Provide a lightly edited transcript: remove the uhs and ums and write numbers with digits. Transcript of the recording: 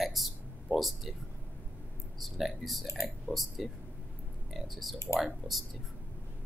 X positive. Select this X positive and this is Y positive.